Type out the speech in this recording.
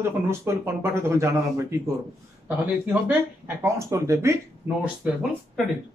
যখন notes payable convert হয়, তখন জার্নাল আমরা কি করব? তাহলে কি হবে? Accounts payable debit, notes payable credit.